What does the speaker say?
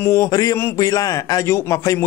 ោះរៀមវីឡាអាយុ21